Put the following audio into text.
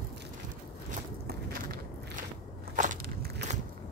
(no speech)